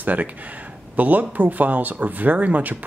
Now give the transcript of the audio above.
Aesthetic. The lug profiles are very much a